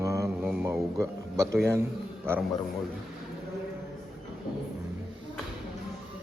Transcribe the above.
Mauga. Bato yan. Parang marmol.